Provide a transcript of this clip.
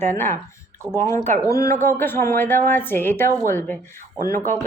না, খুব অহংকার। অন্য কাউকে সময় দেওয়া আছে এটাও বলবে, অন্য কাউকে।